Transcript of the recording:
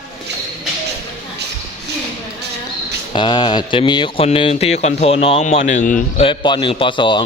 จะมีคนหนึ่งที่ control น้องม.1เอ้ยป.1ป.2